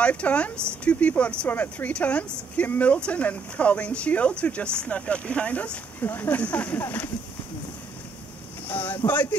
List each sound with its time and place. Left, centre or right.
0.0 s speech: left
1.5 s speech: left
2.0 s speech: left
5.9 s speech: left
6.3 s speech: left
8.6 s speech: left